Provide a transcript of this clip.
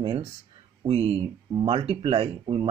Means we multiply